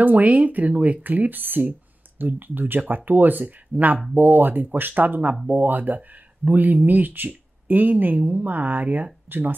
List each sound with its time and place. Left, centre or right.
0.0 s speech: right